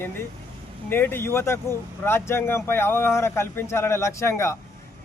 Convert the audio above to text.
నేటి యువతకు రాజ్యాంగంపై అవగాహన కల్పించాలనే లక్ష్యంగా.